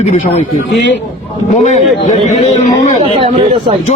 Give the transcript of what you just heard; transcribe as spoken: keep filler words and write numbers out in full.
দিবে সবাইকে। মোমেন, মোমেন।